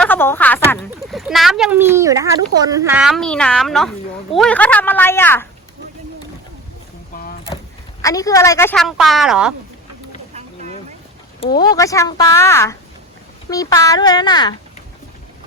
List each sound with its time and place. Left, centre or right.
0.0 s a woman's voice: centre
7.2 s a sound: left
8.0 s speech: centre
11.6 s a woman's voice: centre